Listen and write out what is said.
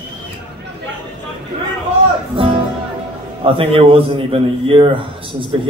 I think it wasn't even a year since we